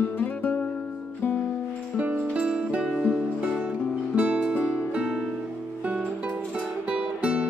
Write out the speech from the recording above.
(no speech)